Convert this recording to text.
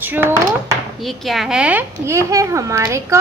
ये क्या है? ये है हमारे।